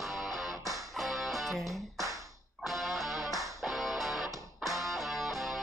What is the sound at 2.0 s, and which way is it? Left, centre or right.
Tap, right.